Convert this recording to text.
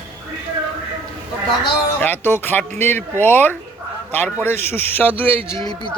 এত খাটনির পর তারপরে সুস্বাদু এই জিলিপি।